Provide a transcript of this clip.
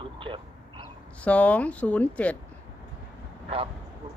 07 207 ครับ